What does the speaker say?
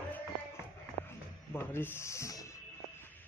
बारिश।